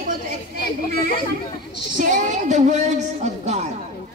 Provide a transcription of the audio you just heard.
Able to extend hand, sharing the words of God.